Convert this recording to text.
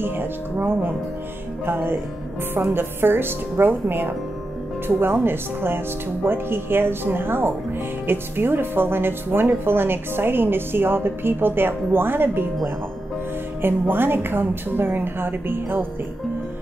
He has grown from the first Roadmap to Wellness class to what he has now. It's beautiful and it's wonderful and exciting to see all the people that want to be well and want to come to learn how to be healthy.